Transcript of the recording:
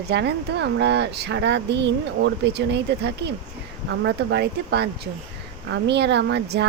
জানেন তো, আমরা সারা দিন ওর পেছনেই তো থাকি। আমরা তো বাড়িতে পাঁচজন, আমি আর আমার যা।